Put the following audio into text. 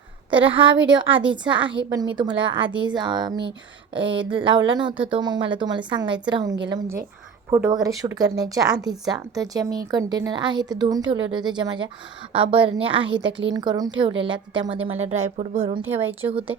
तर हा व्हिडिओ आधीचा आहे, पण मी तुम्हाला आधीच मी लावला नव्हता तो, मग मला तुम्हाला सांगायचं राहून गेलं, म्हणजे फोटो वगैरे शूट करण्याच्या आधीचा. तर ज्या मी कंटेनर आहे ते धुवून ठेवलेले होते, ज्या माझ्या बरण्या आहेत त्या क्लीन करून ठेवलेल्या, त्यामध्ये मला ड्रायफ्रूट भरून ठेवायचे होते.